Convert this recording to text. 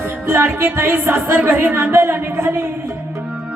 लाडकी ताई सासर घरी नांदायला निघाली.